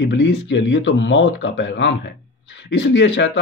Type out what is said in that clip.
इब्लीस के लिए तो मौत का पैगाम है। इसलिए शैतान।